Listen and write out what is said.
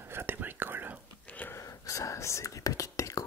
Faire des bricoles. Ça, c'est les petites décos.